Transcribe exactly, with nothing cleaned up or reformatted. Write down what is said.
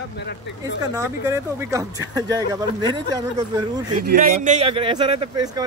इसका नाम ही करें तो भी काम चल जाएगा, पर मेरे चैनल को जरूर कीजिएगा। नहीं नहीं, अगर ऐसा रहे तो इसका।